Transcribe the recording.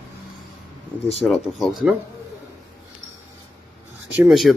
هادي سيراتو خوتنا، ماشي ماشية.